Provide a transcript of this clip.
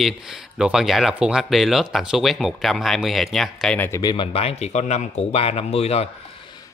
Độ phân giải là Full HD lớp, tần số quét 120 Hz nha. Cây này thì bên mình bán chỉ có 5 củ 350 thôi.